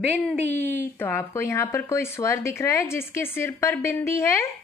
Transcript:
बिंदी। तो आपको यहाँ पर कोई स्वर दिख रहा है जिसके सिर पर बिंदी है?